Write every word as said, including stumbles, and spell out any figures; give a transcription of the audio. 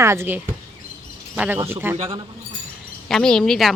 আজকে বাঁধাকপি থাক, আমি এমনি দাম।